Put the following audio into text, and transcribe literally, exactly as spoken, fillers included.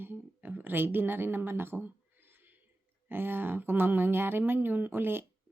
Ready na rin naman ako. Kaya kung mangyari man yun uli.